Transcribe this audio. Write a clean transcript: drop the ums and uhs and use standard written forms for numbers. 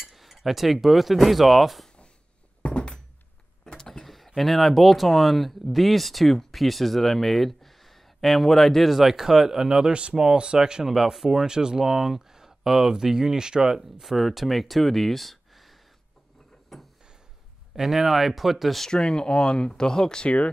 I take both of these off, and then I bolt on these two pieces that I made. And what I did is I cut another small section about 4 inches long of the Unistrut to make two of these. And then I put the string on the hooks here.